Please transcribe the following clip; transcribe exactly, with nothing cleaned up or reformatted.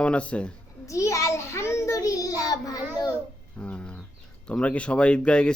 কেমন আছে? জি আলহামদুলিল্লাহ ভালো। হ্যাঁ, তোমরা কি সবাই ঈদগাহে?